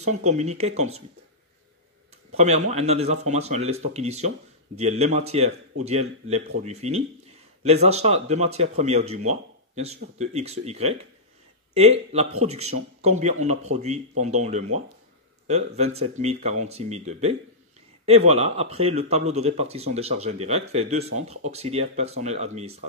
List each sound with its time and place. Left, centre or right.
0.0 s speech: right
2.3 s speech: right